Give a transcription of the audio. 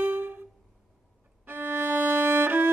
(no speech)